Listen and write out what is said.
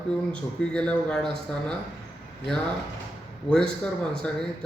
पिऊन झोपी गेल्यावर गाढ असताना या वयस्कर माणसाने.